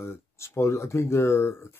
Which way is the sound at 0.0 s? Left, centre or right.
Left.